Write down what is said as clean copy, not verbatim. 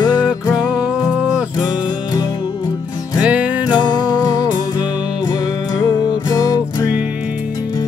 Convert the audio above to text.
The cross alone, and all the world go free.